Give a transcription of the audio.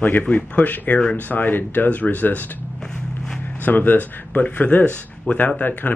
Like if we push air inside, it does resist some of this. But for this, without that kind of